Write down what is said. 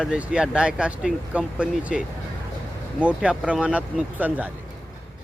या डायकास्टिंग कंपनीचे मोठ्या प्रमाणात नुकसान झाले.